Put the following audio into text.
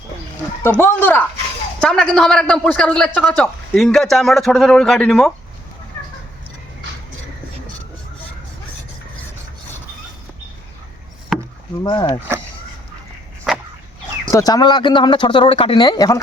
তো বন্ধুরা, চামড়া কিন্তু আমার একদম পরিষ্কার হয়ে গেলে চকাচক। ইনকা চামড়াটা ছোট ছোট করে কাটি নিমো। বাস। তো চামড়া কিন্তু আমরা ছোট ছোট করে কাটি নেই এখন।